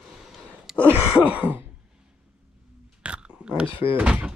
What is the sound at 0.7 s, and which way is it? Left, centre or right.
Throat clearing, centre.